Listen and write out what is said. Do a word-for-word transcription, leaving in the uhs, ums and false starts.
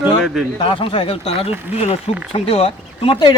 তারা সংসার তারা দুজনের সুখ শান্তি হয়। তোমার তো।